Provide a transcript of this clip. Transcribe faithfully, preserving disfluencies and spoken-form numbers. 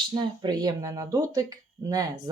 Приємне на дотик, не.